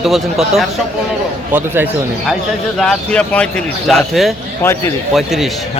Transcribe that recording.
কত বলছেন? কত? 115। কত চাইছে উনি? ভাই চাইছে যা থুয়ে 35। যা থুয়ে 35। 35।